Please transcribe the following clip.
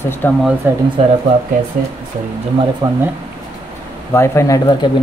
System all settings वगैरह को आप कैसे, सॉरी, जो हमारे फ़ोन में वाईफाई नेटवर्क अभी।